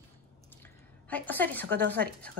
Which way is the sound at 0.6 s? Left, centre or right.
Centre.